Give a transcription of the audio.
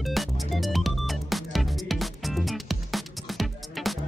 (no speech)